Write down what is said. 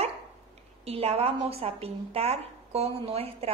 Y la vamos a pintar con nuestra